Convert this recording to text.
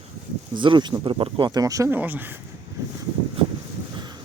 Зручно припаркувати машини можна.